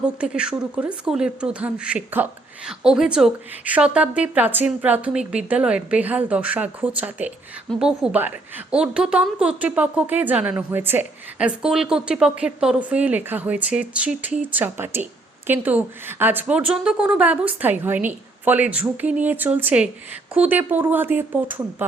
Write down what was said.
থেকে শুরু করে স্কুলের প্রধান শিক্ষক। অভিযোগ, শতাব্দী প্রাচীন প্রাথমিক বিদ্যালয়ের বেহাল দশা ঘোচাতে বহুবার ঊর্ধ্বতন কর্তৃপক্ষকে জানানো হয়েছে। স্কুল কর্তৃপক্ষের তরফে লেখা হয়েছে চিঠি চাপাটি, কিন্তু আজ পর্যন্ত কোনো ব্যবস্থাই হয়নি। ফলে ঝুঁকি নিয়ে চলছে খুদে পড়ুয়াদের পঠন।